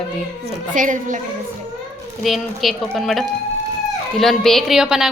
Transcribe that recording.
ಸ್ವಲ್ಪ. ಸೈಡಲ್ಲಿ ಫುಲ್. ಇದೇನು ಕೇಕ್ ಓಪನ್ ಮಾಡು. ಇಲ್ಲೊಂದು ಬೇಕ್ರಿ ಓಪನ್.